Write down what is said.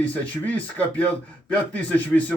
Тисяч війська, 5800.